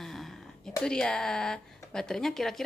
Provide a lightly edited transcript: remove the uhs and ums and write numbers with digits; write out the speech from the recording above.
Nah, itu dia baterainya kira-kira.